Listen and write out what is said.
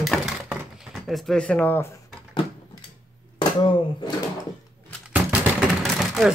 It's facing off. Boom. There's